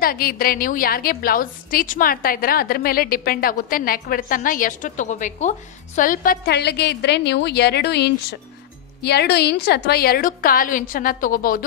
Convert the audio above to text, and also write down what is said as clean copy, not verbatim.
ಇದ್ರೆ ನೀವು ಯಾರಿಗೆ ಬ್ಲೌಸ್ ಸ್ಟಿಚ್ ಮಾಡ್ತಾ ಇದ್ರೆ ಅದ್ರ ಮೇಲೆ ಡಿಪೆಂಡ್ ಆಗುತ್ತೆ ನೆಕ್ ವಿಡ್ತನ್ನ ಎಷ್ಟು ತಗೋಬೇಕು. ಸ್ವಲ್ಪ ತೆಳ್ಳಗೆ ಇದ್ರೆ ನೀವು 2 ಇಂಚ್ ಅಥವಾ 2.25 ಇಂಚನ್ನ ತಗೋಬಹುದು.